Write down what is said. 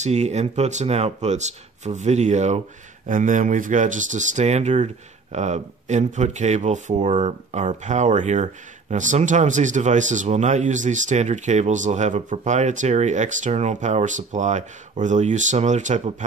inputs and outputs for video, and then we've got just a standard input cable for our power here. Now sometimes these devices will not use these standard cables. They'll have a proprietary external power supply, or they'll use some other type of